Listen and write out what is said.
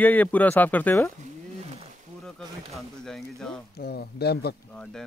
ये पूरा साफ करते हुए ये पूरा ककड़ी ठांग तक जाएंगे जहाँ डैम तक। हाँ, डैम।